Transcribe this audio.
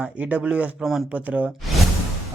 EWS प्रमाणपत्र.